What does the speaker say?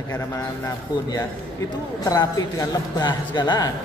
Negara manapun ya, itu terapi dengan lebah segala.